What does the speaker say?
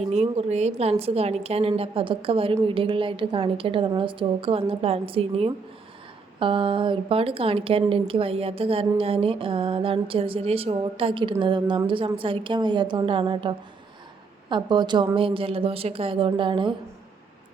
ഇനിയും കുറേ പ്ലാന്റ്സ് കാണിക്കാനുണ്ട്. അപ്പോൾ അതൊക്കെ വരും വീഡിയോകളിലായിട്ട് കാണിക്കട്ടെ. നമ്മൾ സ്റ്റോക്ക് വന്ന പ്ലാന്റ്സ് ഇനിയും ഒരുപാട് കാണിക്കാനുണ്ട്. എനിക്ക് വയ്യാത്ത കാരണം ഞാൻ അതാണ് ചെറിയ ചെറിയ ഷോർട്ടാക്കിയിടുന്നത്. ഒന്നാമത് സംസാരിക്കാൻ വയ്യാത്തതുകൊണ്ടാണ് കേട്ടോ. അപ്പോൾ ചുമയും ജലദോഷമൊക്കെ ആയതുകൊണ്ടാണ്.